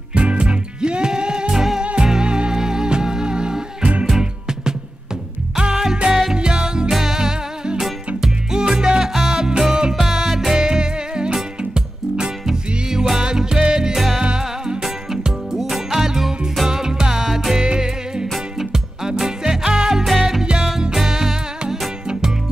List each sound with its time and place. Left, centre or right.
0.1 s music: right
1.5 s music: centre
1.8 s music: right; by 10.5 s centre
10.5 s music: centre
13.9 s music: centre
17.6 s music: centre
20.1 s music: centre